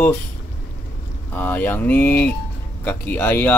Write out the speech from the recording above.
Yang ni kaki ayam.